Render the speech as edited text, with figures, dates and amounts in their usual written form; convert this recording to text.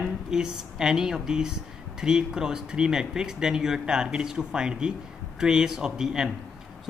M is any of these 3 cross 3 matrix, then your target is to find the trace of the M. So